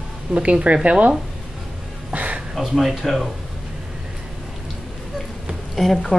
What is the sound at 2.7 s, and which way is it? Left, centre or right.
Speech, centre.